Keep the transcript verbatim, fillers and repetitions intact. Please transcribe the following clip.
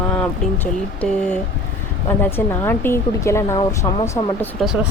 அப்படின்னு சொல்லிட்டு வந்தாச்சு. நான் டீ குடிக்கலை, நான் ஒரு சமோசா மட்டும் சுட சுட.